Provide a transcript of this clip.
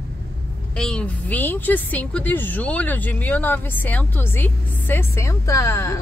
Em 25 de julho de 1960.